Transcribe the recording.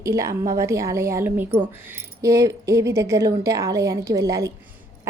ఇలా అమ్మవారి ఆలయాలు మీకు ఏవి దగ్గరలో ఉంటే ఆలయానికి వెళ్ళాలి.